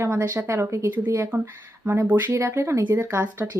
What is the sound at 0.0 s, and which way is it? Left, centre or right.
Speech, right.